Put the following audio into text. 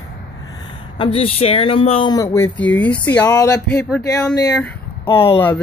I'm just sharing a moment with you. You see all that paper down there? All of it.